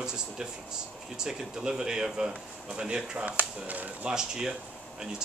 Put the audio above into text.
Notice the difference. If you take a delivery of an aircraft last year and you